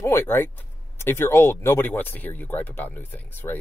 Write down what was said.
Point, right? If you're old, nobody wants to hear you gripe about new things, right?